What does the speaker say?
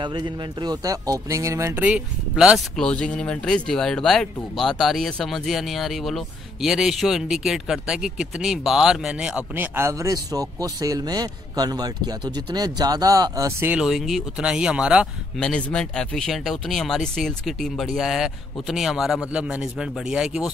Average inventory होता है opening inventory plus closing inventory divided by 2। बात आ रही है समझ या नहीं आ रही बोलो? ये रेशियो इंडिकेट करता है कि कितनी बार मैंने अपने एवरेज स्टॉक को सेल में कन्वर्ट किया। तो जितने ज़्यादा सेल होएंगी उतना ही हमारा मैनेजमेंट एफिशिएंट है, उतनी हमारी सेल्स की टीम बढ़िया है, उतनी हमारा मतलब मैनेजमेंट बढ़िया है कि वो।